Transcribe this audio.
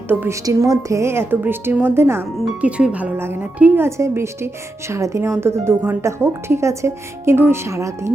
এত বৃষ্টির মধ্যে না কিছুই ভালো লাগে না। ঠিক আছে, বৃষ্টি সারাদিনে অন্তত 2 ঘন্টা হোক, ঠিক আছে, কিন্তু ওই সারাদিন।